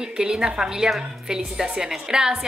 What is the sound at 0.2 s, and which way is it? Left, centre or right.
A woman's voice, centre.